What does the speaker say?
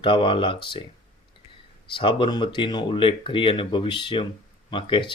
લૂંટાવા લાગશે. સાબરમતીનો ઉલ્લેખ કરી અને ભવિષ્યમાં કહે.